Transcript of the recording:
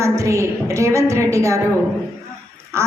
మంత్రి రేవంత్ రెడ్డి గారు.